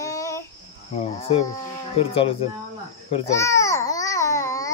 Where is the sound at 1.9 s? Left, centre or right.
Centre.